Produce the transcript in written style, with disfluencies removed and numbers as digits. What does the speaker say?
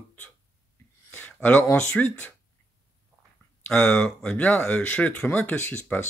Alors ensuite, eh bien, chez l'être humain, qu'est-ce qui se passe?